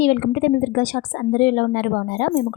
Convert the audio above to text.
Welcome to Tamil Durga shorts. అందరూ ఎలా ఉన్నారు? బాగున్నారా? మేము.